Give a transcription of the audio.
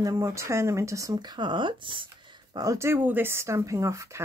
And then we'll turn them into some cards. But I'll do all this stamping off camera.